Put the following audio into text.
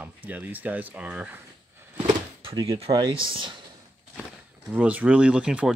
Yeah, these guys are pretty good price. Was really looking forward.